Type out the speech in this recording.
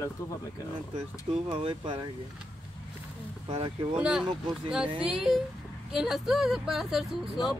La estufa me quedó. En tu estufa, güey, para que vos mismo cocines. Así, en la estufa se puede hacer su sopa.